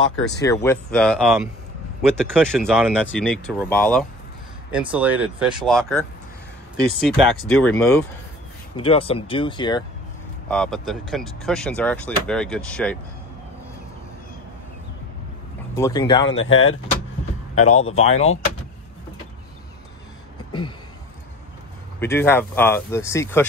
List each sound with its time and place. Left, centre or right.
0.4 s speech: centre
8.7 s speech: centre
10.5 s speech: centre
15.7 s speech: centre
16.3 s speech: left
17.6 s speech: centre
22.0 s speech: centre